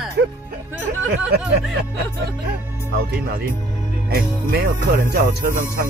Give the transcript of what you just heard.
好听好听，哎，没有客人在我车上唱。